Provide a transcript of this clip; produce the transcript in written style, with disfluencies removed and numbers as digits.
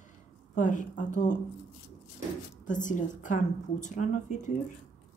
Për ato të cilët kanë puçra në fytyrë.